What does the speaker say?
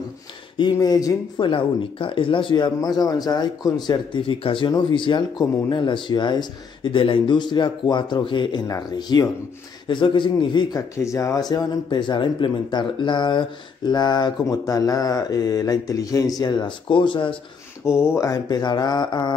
Y Medellín fue la única, es la ciudad más avanzada y con certificación oficial como una de las ciudades de la industria 4G en la región. ¿Esto qué significa? Que ya se van a empezar a implementar como tal la inteligencia de las cosas, o a empezar a